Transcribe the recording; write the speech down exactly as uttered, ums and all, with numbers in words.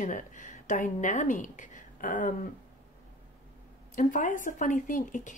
Dynamic. Um, and fire's a funny thing. It